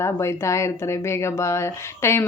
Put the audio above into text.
ಬೈತಾ ಇರ್ತಾರೆ, ಬೇಗ ಬಾ, ಟೈಮ್.